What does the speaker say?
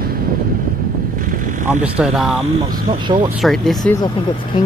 I'm just at, I'm not sure what street this is. I think it's King.